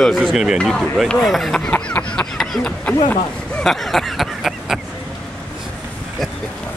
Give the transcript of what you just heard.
This is going to be on YouTube, right? Who am I?